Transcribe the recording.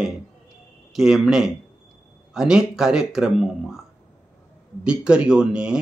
કે એમણે અનેક કાર્યક્રમોમાં દીકરીઓને.